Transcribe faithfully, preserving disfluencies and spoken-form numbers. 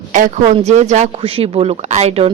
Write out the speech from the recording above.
এখন যে যা খুশি বলুক, I don't.